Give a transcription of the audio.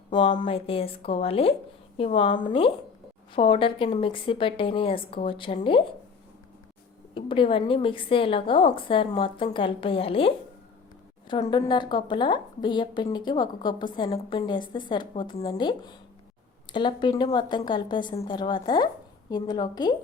వామ్ అయితే వేసుకోవాలి. ఈ వామ్ని పౌడర్ కింద మిక్సీ పెట్టైనా వేసుకోవచ్చండి. ఇప్పుడు ఇవన్నీ మిక్స్ అయ్యేలాగా ఒకసారి మొత్తం కలిపేయాలి. 2.5 కప్పుల బియ్య పిండికి 1 కప్పు శనగపిండి వేస్తే సరిపోతుందండి. ఇలా పిండి మొత్తం కలిపేసిన తర్వాత ఇందులోకి